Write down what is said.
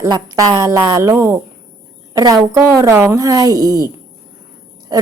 หลับตาลาโลก เราก็ร้องไห้อีก